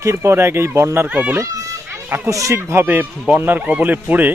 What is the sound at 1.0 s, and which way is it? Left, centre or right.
Speech, centre.